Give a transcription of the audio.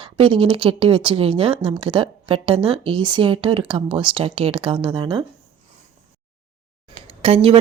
അപ്പോൾ ഇതിങ്ങനെ കെട്ടി വെച്ച് കഴിഞ്ഞാൽ നമുക്കിത് പെട്ടെന്ന് ഈസി ആയിട്ട് ഒരു കമ്പോസ്റ്റാക്കി എടുക്കാവുന്നതാണ്. കഞ്ഞിവെള്ളം.